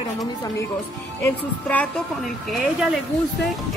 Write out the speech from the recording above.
Pero no, mis amigos, el sustrato con el que ella le guste.